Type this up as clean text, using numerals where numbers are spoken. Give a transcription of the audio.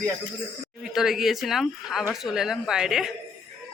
ভিতরে গিয়েছিলাম, আবার চলে এলাম বাইরে।